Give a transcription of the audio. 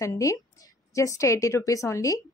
అండి. Just 80 rupees only.